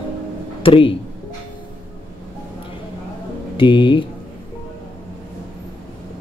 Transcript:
3 T.